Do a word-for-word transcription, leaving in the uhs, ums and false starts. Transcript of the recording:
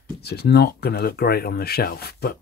So it's not gonna look great on the shelf, but